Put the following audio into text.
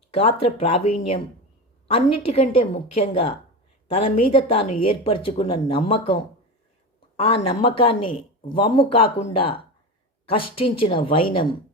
గాత్ర ప్రావీణ్యం, అన్నిటికంటే ముఖ్యంగా తన మీద తాను ఏర్పరచుకున్న నమ్మకం, ఆ నమ్మకాన్ని వమ్ము కాకుండా కష్టించిన వైనం.